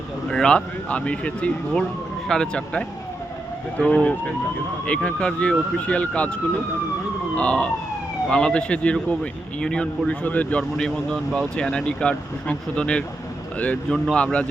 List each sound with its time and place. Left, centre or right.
0.3 s speech: centre
7.3 s speech: centre